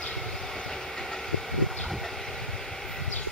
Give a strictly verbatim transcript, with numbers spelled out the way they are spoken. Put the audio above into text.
(no speech)